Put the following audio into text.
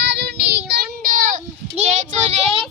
నీకుండు. నీకు.